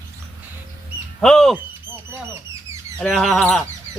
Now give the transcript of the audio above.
હો, અરે હા હા હા.